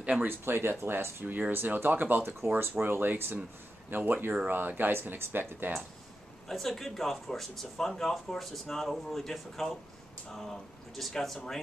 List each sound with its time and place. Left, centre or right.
0.3 s speech: right
6.5 s speech: centre